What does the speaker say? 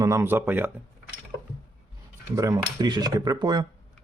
Нам запаяти. Беремо трішечки припою.